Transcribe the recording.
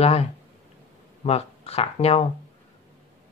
Mà khác nhau.